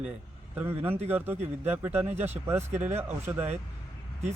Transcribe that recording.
आहे. तर मी विनंती करतो की विद्यापीठाने ज्या शिफारस केलेल्या औषधं आहेत तीच.